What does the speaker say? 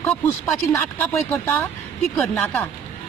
पुसपाची नाटकां पळय करता ती करनाका.